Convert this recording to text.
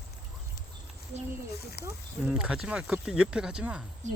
고양이가 여기 있어? 가지마. 그 옆에 가지마.